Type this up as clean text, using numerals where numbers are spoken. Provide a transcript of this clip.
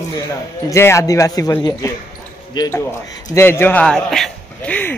जय आदिवासी बोलिए। जय जोहार। जय जोहार।